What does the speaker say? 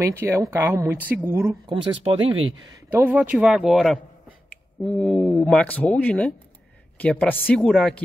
É um carro muito seguro, como vocês podem ver. Então eu vou ativar agora o Max Hold, né? Que é para segurar aqui.